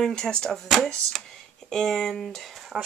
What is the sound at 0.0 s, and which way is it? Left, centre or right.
Speech, centre.